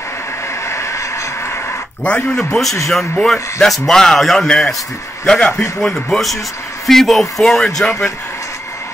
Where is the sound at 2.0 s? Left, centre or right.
Left.